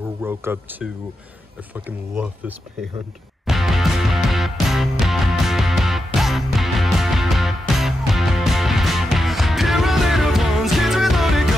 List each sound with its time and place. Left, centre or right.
0.2 s speech: centre
1.9 s speech: centre
3.4 s music: centre